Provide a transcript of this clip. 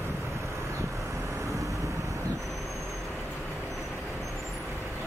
(no speech)